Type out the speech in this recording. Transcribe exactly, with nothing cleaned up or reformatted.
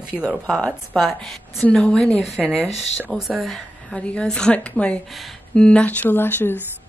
A few little parts, but it's nowhere near finished. Also, how do you guys like my natural lashes?